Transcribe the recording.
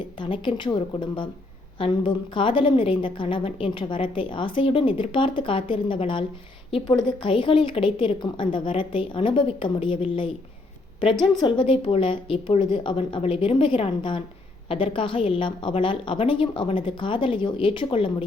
தனக்கென்று ஒரு குடும்பம், அன்பும் காதலும் நிறைந்த கணவன் என்ற வரத்தை ஆசையுடன் எதிர்பார்த்து காத்திருந்தவளால் இப்பொழுது கைகளில் கிடைத்திருக்கும் அந்த வரத்தை அனுபவிக்க முடியவில்லை. பிரஜன் சொல்வதைப் போல இப்பொழுது அவன் அவளை விரும்புகிறான் தான். அதற்காக எல்லாம் அவளால் அவனையும் அவனது காதலையோ ஏற்றுக்கொள்ள முடியும்.